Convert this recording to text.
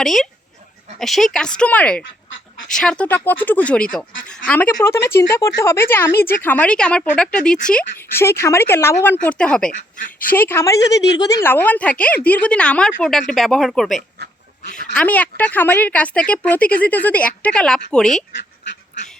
খামারির সেই কাস্টমারের স্বার্থটা কতটুকু জড়িত। আমাকে প্রথমে চিন্তা করতে হবে যে আমি যে খামারিকে আমার প্রোডাক্টটা দিচ্ছি সেই খামারিকে লাভবান করতে হবে। সেই খামারি যদি দীর্ঘদিন লাভবান থাকে, দীর্ঘদিন আমার প্রোডাক্ট ব্যবহার করবে। আমি একটা খামারির কাছ থেকে প্রতি কেজিতে যদি 1 টাকা লাভ করি,